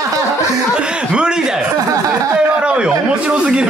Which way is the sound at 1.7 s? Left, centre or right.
Right.